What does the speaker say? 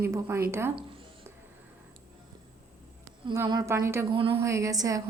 নিব পানিটা। আমার পানিটা ঘন হয়ে গেছে। এখন।